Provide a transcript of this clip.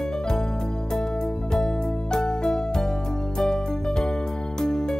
(no speech)